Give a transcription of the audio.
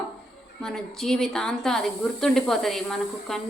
మన జీవితాంతం అది గుర్తుండిపోతుంది మనకు.